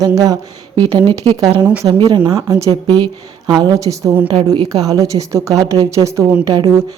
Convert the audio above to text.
విధంగా వీటన్నిటికీ కారణం సమీరనా అని చెప్పి ఆలోచిస్తూ ఉంటాడు. ఇక ఆలోచిస్తూ కార్ డ్రైవ్ చేస్తూ ఉంటాడు.